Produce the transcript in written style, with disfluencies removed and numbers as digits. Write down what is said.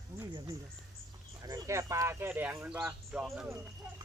อันนั้นแค่ปลาแค่แดงมันบ่ดอกมัน